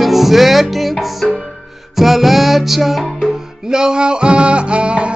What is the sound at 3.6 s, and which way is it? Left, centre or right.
Music, centre.